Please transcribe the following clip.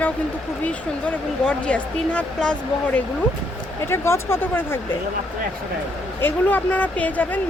এটাও কিন্তু খুবই সুন্দর এবং গর্জিয়াস, 3 হাত প্লাস বহর এগুলো। এটা গজ কত করে থাকবে? এগুলো আপনারা পেয়ে যাবেন।